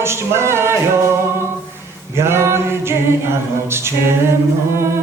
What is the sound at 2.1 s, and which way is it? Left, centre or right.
A capella, right.